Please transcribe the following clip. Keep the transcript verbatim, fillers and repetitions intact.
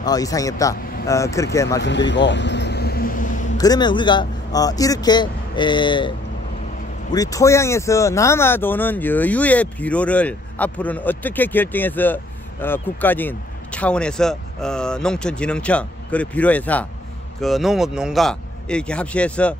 어, 이상이 없다. 어, 그렇게 말씀드리고, 그러면 우리가 어, 이렇게 에, 우리 토양에서 남아도는 여유의 비료를 앞으로는 어떻게 결정해서 어, 국가적인 차원에서 어, 농촌진흥청 그리고 비료회사, 그 농업농가 이렇게 합시해서.